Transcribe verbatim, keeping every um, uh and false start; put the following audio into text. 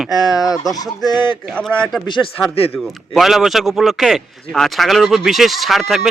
আহ, দর্শকদের আমরা একটা বিশেষ ছাড় দিয়ে দেবো। পয়লা বৈশাখ উপলক্ষে আর ছাগলের উপর বিশেষ ছাড় থাকবে।